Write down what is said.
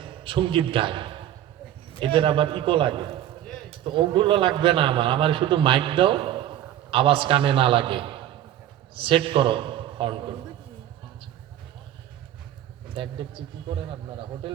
সঙ্গীত গায়, এদের আবার ইকো লাগে, তো ওগুলো লাগবে না আমার, আমার শুধু মাইক দাও, আওয়াজ কানে না লাগে, সেট করো, হর্ন করো। দেখ দেখছি কি করেন আপনারা হোটেল।